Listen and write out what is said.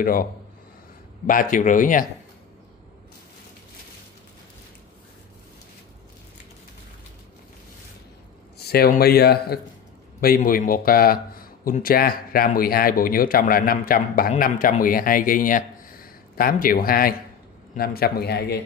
Pro 3,5 triệu nha. Xiaomi Mi 11 Ultra RAM 12, bộ nhớ trong là 500, bản 512 GB nha, 8,2 triệu, 512 GB.